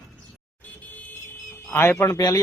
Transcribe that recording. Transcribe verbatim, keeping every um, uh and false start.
આ એ પણ પહેલી.